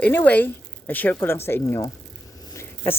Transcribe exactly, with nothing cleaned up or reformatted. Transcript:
Anyway, na-share ko lang sa inyo. Kasi